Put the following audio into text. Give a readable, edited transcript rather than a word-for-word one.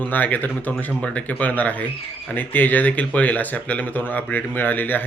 नाग्या तर मित्रांनो 100% पळणार आहे आणि तेजा देखील पळेल असे आपल्याला मित्रांनो अपडेट मिळालेले आहे.